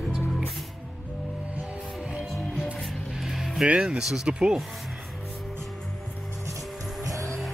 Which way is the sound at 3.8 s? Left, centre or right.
Centre.